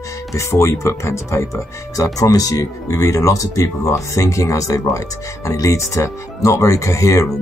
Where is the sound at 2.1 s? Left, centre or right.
Left.